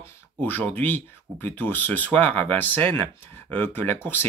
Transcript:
Aujourd'hui, ou plutôt ce soir à Vincennes, que la course